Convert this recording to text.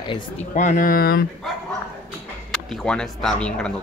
Es Tijuana. Tijuana está bien grande.